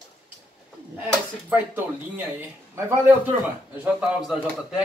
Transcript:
É, esse baitolinha aí. Mas valeu, turma. É J Alves da JTech.